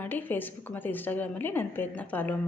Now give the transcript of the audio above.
ಮಾಡಿ. ಫೇಸ್ಬುಕ್ ಮತ್ತು ಇನ್ಸ್ಟಾಗ್ರಾಮಲ್ಲಿ ನನ್ನ ಪೇಜ್ನ ಫಾಲೋ.